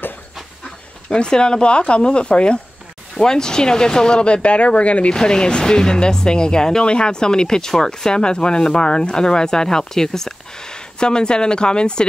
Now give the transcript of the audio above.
You want to sit on a block? I'll move it for you. Once Chino gets a little bit better, we're going to be putting his food in this thing again. We only have so many pitchforks. Sam has one in the barn. Otherwise, I'd help too, because someone said in the comments today,